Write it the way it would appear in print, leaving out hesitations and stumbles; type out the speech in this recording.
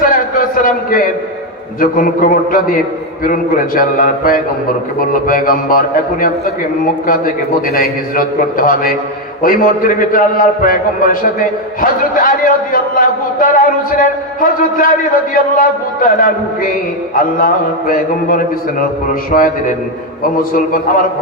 সালামকে যখন খবরটা দিয়ে প্রেরণ করেছে, আল্লাহর পয়গম্বরকে বলল, পয়গম্বর, এখনই আপনাকে মক্কা থেকে মদিনায় হিজরত করতে হবে। ওই মুহূর্তের ভিতরে আল্লাহর পয়গম্বরের সাথে হযরত আলী রাদিয়াল্লাহু তাআলা আনহু ছিলেন। হযরত আলী রাদিয়াল্লাহু তাআলা আনহুকে আল্লাহর পয়গম্বরের বিছানার উপর শোয়া দিলেন। ও মুসলমান, আমার।